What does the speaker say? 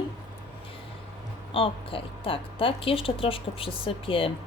Ok, tak, jeszcze troszkę przysypię.